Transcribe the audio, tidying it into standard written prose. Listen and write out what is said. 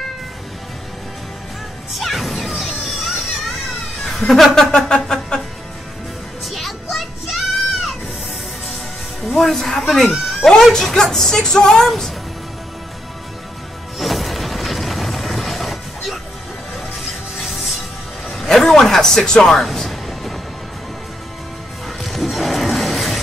What is happening? Oh, she's got 6 arms! Everyone has 6 arms!